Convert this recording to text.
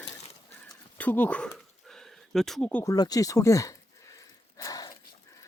투구, 요 투구꽃 군락지 속에.